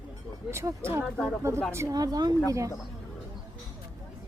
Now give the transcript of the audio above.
Çok tatlı balıkçılardan biri.